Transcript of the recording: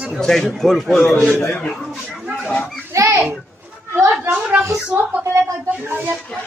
Side coal coal. रे वो drum रखो, सोप पकड़े का एकदम।